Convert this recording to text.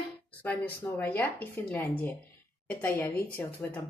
С вами снова я и Финляндия. Это я, видите, вот в этом.